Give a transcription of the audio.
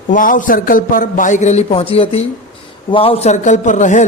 વાવ circle પર bike rally પહોંચી હતી. વાવ સર્કલ પર રહેલ.